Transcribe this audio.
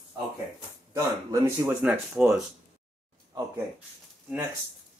Okay, done. Let me see what's next. Pause. Okay, next.